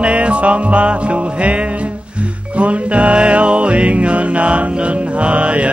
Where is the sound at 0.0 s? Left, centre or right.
Right.